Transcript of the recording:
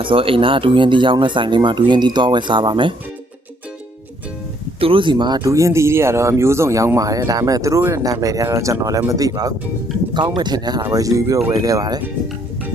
ဆိုအိမ်နာဒူးရင်းသီးရောင်းတဲ့ဆိုင်လေးမှာဒူးရင်းသီးသွားဝယ်စားပါမယ်သူတို့ဆီမှာဒူးရင်းသီးတွေကတော့အမျိုးစုံရောင်းပါတယ်ဒါပေမဲ့သူတို့ရဲ့နာမည်တွေကတော့ကျွန်တော်လည်းမသိပါဘူး။ကောင်းမဲ့ထင်တဲ့ဟာပဲယူပြီးတော့ဝယ်ခဲ့ပါတယ်။